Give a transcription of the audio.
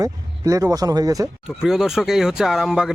প্লেটও বসানো হয়ে গেছে। তো প্রিয় দর্শক, এই হচ্ছে আরামবাগ।